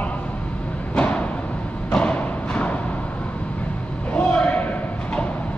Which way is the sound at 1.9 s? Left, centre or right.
Left.